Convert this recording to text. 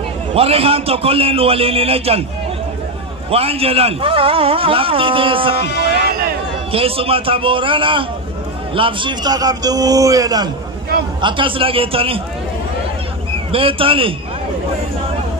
Warri kaan tokkollee nu waliin hin ejjan. Waan jedhan, lafti teessan keessuma ta Boorana laf shifta qabduu jedhan. Akkas dhageettani beettani.